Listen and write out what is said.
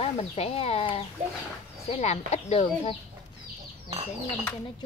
Mình sẽ làm ít đường thôi. Mình sẽ ngâm cho nó.